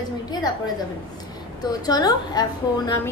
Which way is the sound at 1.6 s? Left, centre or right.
Centre.